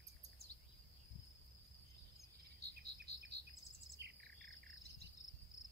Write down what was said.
(no speech)